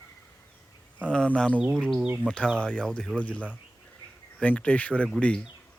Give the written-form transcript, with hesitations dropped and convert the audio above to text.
ನಾನು ಊರು ಮಠ ಯಾವುದು ಹೇಳೋದಿಲ್ಲ. ವೆಂಕಟೇಶ್ವರ ಗುಡಿ.